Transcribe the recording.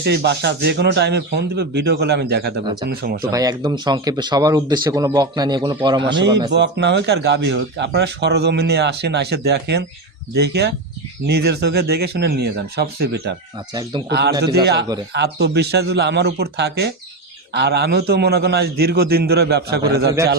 এই বাসা যে কোনো টাইমে ফোন দিবে, ভিডিও কলে আমি দেখাতে পারবো, কোনো সমস্যা তো ভাই একদম সংক্ষেপে সবার উদ্দেশ্যে কোনো বকনা নিয়ে কোনো পরামর্শ আমি বকনা হোক আর গাভী হোক, আপনারা সরজমিনে আসেন, এসে দেখেন, দেখে নিজের চোখে দেখে শুনে নিয়ে যান, সবচেয়ে বেটার। আচ্ছা, একদম আর যদি আত্মবিশ্বাস যদি আমার উপর থাকে, আর আমিও তো মনে করেন আজ দীর্ঘদিন ধরে ব্যবসা করে যাচ্ছি।